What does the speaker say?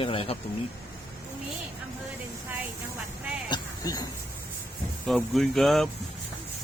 ยกอะไรครับตรงนี้ ตรงนี้อำเภอเด่นชัยจังหวัดแพร่ค่ะ ขอบคุณครับ